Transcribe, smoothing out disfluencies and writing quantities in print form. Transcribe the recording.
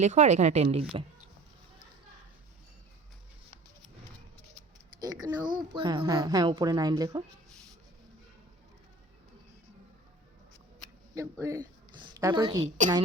লেখো আর এখানে 10 লিখবে। এখানে উপরে। হ্যাঁ হ্যাঁ হ্যাঁ, উপরে 9 লেখো। তারপরে কি? 9।